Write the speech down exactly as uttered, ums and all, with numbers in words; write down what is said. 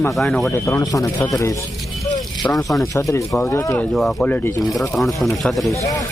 કાંઈ નો ઘટે. ત્રણસો ને છત્રીસ, ત્રણસો ને છત્રીસ ભાવ થયો છે. જો આ ક્વોલિટી છે મિત્રો, ત્રણસો ને છત્રીસ.